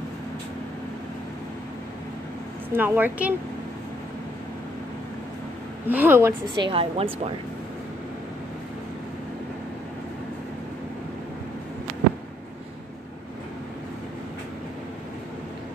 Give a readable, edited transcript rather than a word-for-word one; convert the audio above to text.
It's not working? Moa wants to say hi once more.